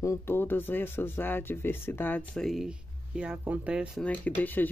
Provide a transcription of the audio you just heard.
Com todas essas adversidades aí que acontecem, né? Que deixa a